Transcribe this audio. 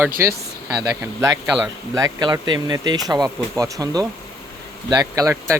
Gorgeous. হ্যাঁ দেখেন black colour, black colour তো এমনিতেই সব আপুর পছন্দ। ব্ল্যাক কালারটা।